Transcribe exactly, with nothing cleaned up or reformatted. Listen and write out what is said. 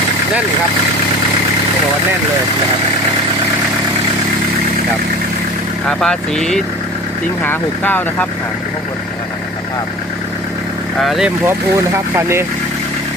แน่นครับ ต้องบอกว่าแน่นเลยนะครับ ครับ อ่าภาษี สิงหาหกเก้านะครับอ่าข้างบนอ่าสภาพ อ่าเล่มพร้อมโอนนะครับคันนี้